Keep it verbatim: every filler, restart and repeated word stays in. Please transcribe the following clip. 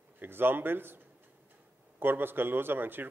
Examples: corpus callosum, anterior.